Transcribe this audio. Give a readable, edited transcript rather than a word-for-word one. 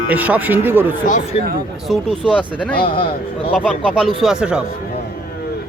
এই সব সিন্ধি গরু, সব সিন্ধি। স্যুট উঁচু আছে, তাই না? হ্যাঁ। কপাল কপাল উঁচু আছে সব। হ্যাঁ।